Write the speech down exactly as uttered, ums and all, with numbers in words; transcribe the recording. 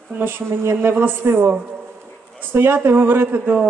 Тому що мені не властиво стояти і говорити до.